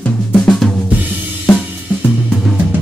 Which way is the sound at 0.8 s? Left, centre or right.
Right.